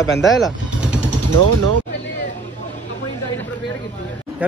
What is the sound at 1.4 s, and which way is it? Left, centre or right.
Speech, right.